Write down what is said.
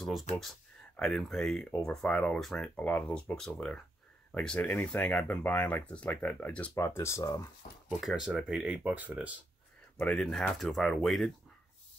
Of those books, I didn't pay over $5 for a lot of those books over there. Like I said, anything I've been buying like this, like that. I just bought this book here. I said I paid $8 for this, but I didn't have to. If I would have waited,